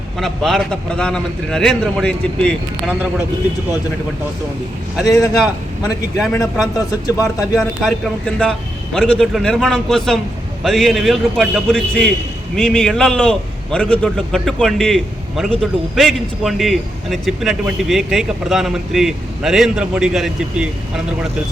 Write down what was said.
మన భారత ప్రధానమంత్రి నరేంద్ర మోడీ అని చెప్పి మనందరం కూడా గుర్తుంచుకోవాల్సినటువంటి అవసరం ఉంది. అదేవిధంగా మనకి గ్రామీణ ప్రాంతాల స్వచ్ఛ భారత్ అభియాన్ కార్యక్రమం కింద మరుగుదొడ్ల నిర్మాణం కోసం 15,000 రూపాయలు డబ్బులు ఇచ్చి మీ మీ ఇళ్లల్లో మరుగుదొడ్లు కట్టుకోండి, మరుగుదొడ్లు ఉపయోగించుకోండి అని చెప్పినటువంటి ఏకైక ప్రధానమంత్రి నరేంద్ర మోడీ గారు అని చెప్పి మనందరం కూడా తెలుసు.